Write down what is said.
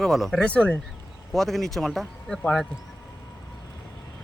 বলো। রেশনের। কোথা থেকে নিচ্ছ মালটা? এ পাড়াতে।